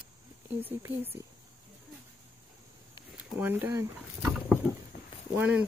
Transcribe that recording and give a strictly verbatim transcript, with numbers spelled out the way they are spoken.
Easy peasy. One done. One and